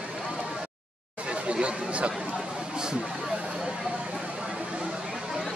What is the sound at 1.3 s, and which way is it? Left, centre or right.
Speech, right.